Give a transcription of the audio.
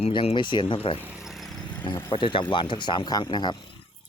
ยังไม่เซียนเท่าไหร่ นะครับ ก็จะจับหวานสัก3 ครั้งนะครับ